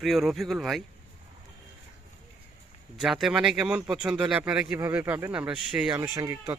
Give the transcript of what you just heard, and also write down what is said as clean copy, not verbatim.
প্রিয় রফিকুল ভাই, যাতে মানে কেমন, পছন্দ হলে আপনারা কিভাবে পাবেন, আমরা সেই আনুষঙ্গিক তথ্য।